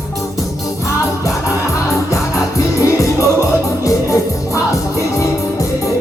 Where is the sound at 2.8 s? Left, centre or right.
Left.